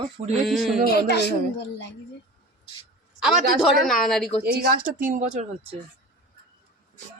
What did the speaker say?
ফুটবে কি সুন্দর গন্ধ বের হবে। সুন্দর লাগছে। আবার তুই ধরে নাড়ানাড়ি করছিস। এই গাছটা 3 বছর হচ্ছে।